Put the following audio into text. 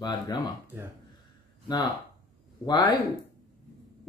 Bad grammar. Yeah. Now, why?